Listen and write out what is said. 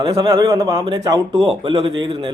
അതേസമയം അതുവഴി വന്ന പാമ്പിനെ ചവിട്ടുവോ വല്ലതൊക്കെ ചെയ്തിരുന്നെങ്കിൽ.